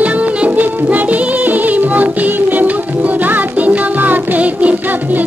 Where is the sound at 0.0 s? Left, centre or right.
Right.